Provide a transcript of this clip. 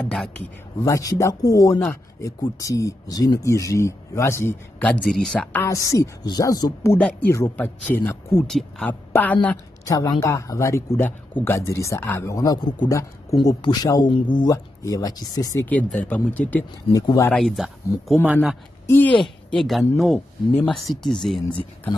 SADC vachida kuona kuti zvinhu izvi vazvigadzirisa, asi zvazobuda izvo pachena kuti hapana chavanga vari kuda kugadzirisa. Ava kwanga kuri kuda kungopushawo nguva vachisesekedza pamwe chete nekuvaraidza mukomana iye ega no nemacitizens kana.